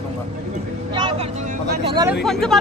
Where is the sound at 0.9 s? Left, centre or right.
Centre.